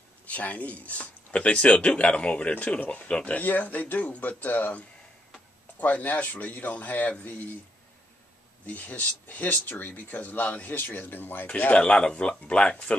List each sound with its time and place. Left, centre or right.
0.3 s speech: left
8.6 s speech: left
11.7 s speech: left